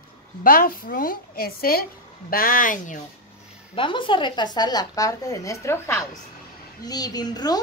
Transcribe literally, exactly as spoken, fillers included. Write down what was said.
Bathroom es el baño. Vamos a repasar la parte de nuestro house. Living room.